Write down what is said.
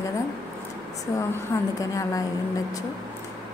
కదా, సో అందుకని అలా అయి ఉండొచ్చు.